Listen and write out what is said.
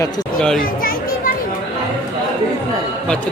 যাচ্ছে গাড়ি বাচ্চা।